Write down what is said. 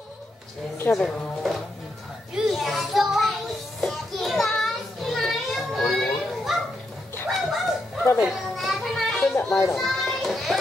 Kevin. Kevin, turn that light on.